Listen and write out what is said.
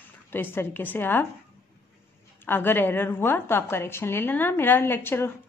तो इस तरीके से आप अगर एरर हुआ तो आप करेक्शन ले लेना। मेरा लेक्चर।